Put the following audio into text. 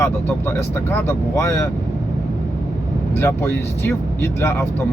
Тобто естакада буває для поїздів і для автомобілів.